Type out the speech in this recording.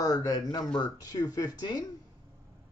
At number 215.